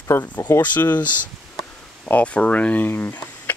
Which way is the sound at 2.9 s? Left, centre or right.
Left.